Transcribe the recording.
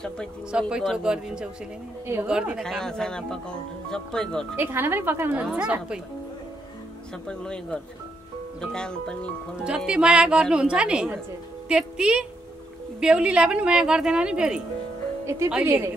सबै थोक गरिदिन्छ उसैले नै। म गर्दिनँ काम। खाना पकाउँछु, सबै गर्छु। ए, खाना पनि पकाउनुहुन्छ? सबै सबै मै गर्छु। दोकान पनि खोल्ने। जति माया गर्नुहुन्छ नि त्यति बेहुलीलाई पनि माया गर्दैन नि फेरि। ए, त्यति धेरै।